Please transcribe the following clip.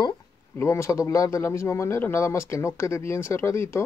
Lo vamos a doblar de la misma manera, nada más que no quede bien cerradito.